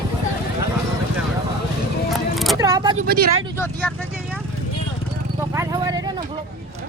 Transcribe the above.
મિત્રો, આ બાજુ બધી રાઈડ જો તૈયાર થઈ ગઈ અહીંયા. તો કાલ સવારે રે ને.